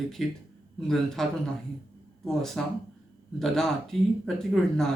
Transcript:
लिखित ग्रंथातून आहे. तो असा: ददाती प्रतिगृह्णाती.